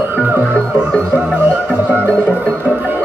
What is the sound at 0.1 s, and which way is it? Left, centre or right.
Music, right.